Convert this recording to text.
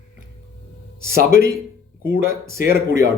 சபரி கூட சேரக்கூடிய.